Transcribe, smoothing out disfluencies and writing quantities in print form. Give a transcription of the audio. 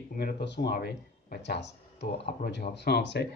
ઉમેરો તો શું આવે? 50. તો આપણો જવાબ શું આવશે?